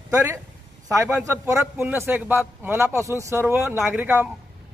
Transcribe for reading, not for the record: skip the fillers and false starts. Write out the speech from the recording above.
तरी साहेबांचं परत पुन्हा एक बात मनापासून सर्व नागरिकां.